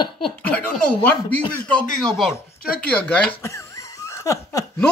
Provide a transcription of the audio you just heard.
I don't know what Beef is talking about. Check here, guys. No.